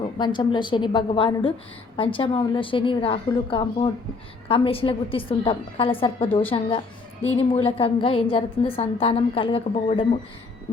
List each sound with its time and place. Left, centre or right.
0.2 s a woman's voice: centre